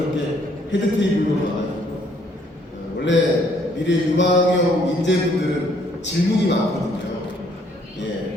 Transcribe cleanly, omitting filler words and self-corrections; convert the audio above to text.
이렇게 헤드 테이블로 가가지고 원래 미래 유망형 인재분들은 질문이 많거든요. 예.